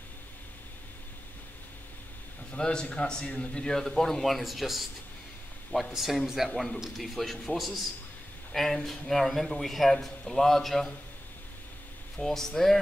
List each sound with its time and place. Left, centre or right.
2.5 s a man's voice: centre
8.8 s a man's voice: centre
12.2 s a man's voice: centre